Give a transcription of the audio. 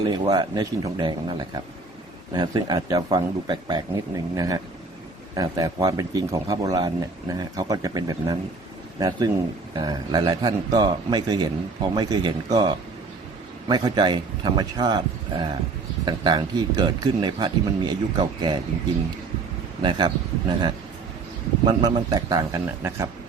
เรียกว่าเนื้อชินทองแดงนั่นแหละครับ นะฮะซึ่งอาจจะฟังดูแปลกๆนิดนึงนะฮะ แต่ความเป็นจริงของพระโบราณเนี่ยนะฮะเขาก็จะเป็นแบบนั้นนะซึ่ง หลายๆท่านก็ไม่เคยเห็น พอไม่เคยเห็นก็ ไม่เข้าใจธรรมชาติ ต่างๆที่เกิดขึ้นในพระที่มันมีอายุเก่าแก่จริงๆนะครับนะฮะ มันแตกต่างกันนะครับ